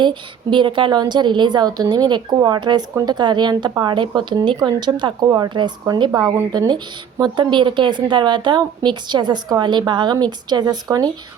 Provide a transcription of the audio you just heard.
బీరకాయలోంచి release అవుతుంది. మీరు ఎక్కువ వాటర్ వేసుకుంటే కర్రీ అంతా పాడైపోతుంది. కొంచెం తక్కువ వాటర్ వేసుకోండి, బాగుంటుంది. మొత్తం బీరకాయ వేసిన తర్వాత మిక్స్ చేసేసుకోవాలి. బాగా మిక్స్ చేసేసుకొని.